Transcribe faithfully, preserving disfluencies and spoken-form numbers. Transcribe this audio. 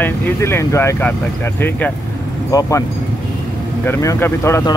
Easily enjoy कर सकता है, ठीक है। ओपन गर्मियों का भी थोड़ा थोड़ा।